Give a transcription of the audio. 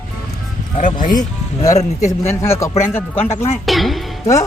अरे भाई, अरे नितेश बुधाने सांगा कपड्यांचा दुकान टाकलाय तर.